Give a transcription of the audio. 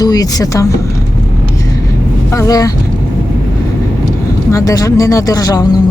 Дується там. Але не на державному.